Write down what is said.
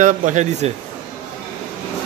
বসাই দিছে।